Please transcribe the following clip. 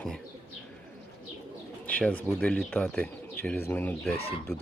Зараз буде літати, через минут 10 буду.